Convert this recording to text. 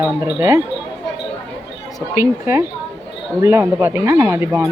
வந்துடுது. So pink உள்ளே வந்து பார்த்திங்கன்னா இந்த மாதிரி.